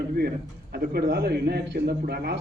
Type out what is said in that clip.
అది ఒకటి చాలు వినాయక చందప్పుడు. అలా.